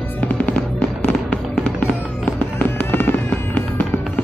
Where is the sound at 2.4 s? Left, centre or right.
Left.